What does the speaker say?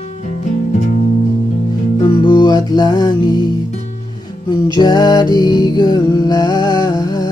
Membuat langit menjadi gelap.